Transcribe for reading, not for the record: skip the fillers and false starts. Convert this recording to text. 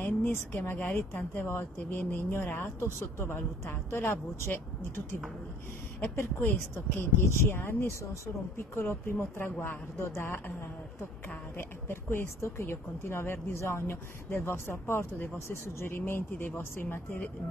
Tennis che magari tante volte viene ignorato o sottovalutato, è la voce di tutti voi. È per questo che 10 anni sono solo un piccolo primo traguardo da toccare, è per questo che io continuo ad aver bisogno del vostro apporto, dei vostri suggerimenti, dei vostri